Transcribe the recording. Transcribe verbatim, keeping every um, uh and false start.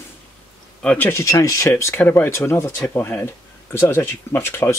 I actually changed tips, calibrated to another tip I had, because that was actually much closer.